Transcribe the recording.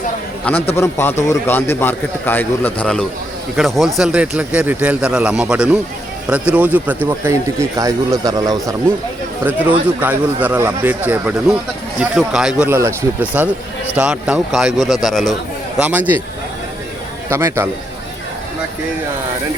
అనంతపురం పాత ఊరు గాంధీ మార్కెట్ కాయగూరల ధరలు. ఇక్కడ హోల్సేల్ రేట్లకే రిటైల్ ధరలు అమ్మబడును. ప్రతిరోజు ప్రతి ఒక్క ఇంటికి కాయగూరల ధరలు అవసరము. ప్రతిరోజు కాయగూరల ధరలు అప్డేట్ చేయబడును. ఇట్లు కాయగూరల లక్ష్మీప్రసాద్. స్టార్ట్ now కాయగూరల ధరలు. రామాంజీ, టమాటాలు. కేజీ 2.